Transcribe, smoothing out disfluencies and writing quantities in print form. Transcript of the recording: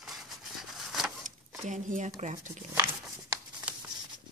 Here and here grab together.